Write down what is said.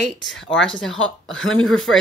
Or I should say, let me rephrase.